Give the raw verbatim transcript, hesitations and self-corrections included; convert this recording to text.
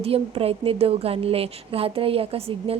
ఉదయం ప్రయత్నిద్దువుగానిలే. రాత్రయ్యాక సిగ్నల్.